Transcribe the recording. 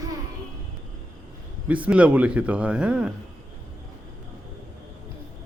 বিসমিল্লাহ বলে খেতে হয়, হ্যাঁ।